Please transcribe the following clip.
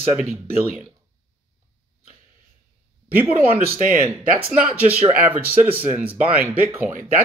70 billion. People don't understand that's not just your average citizens buying Bitcoin. That